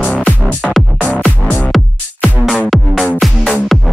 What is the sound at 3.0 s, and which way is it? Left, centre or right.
Music, centre.